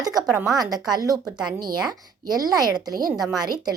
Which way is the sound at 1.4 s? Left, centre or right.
Right.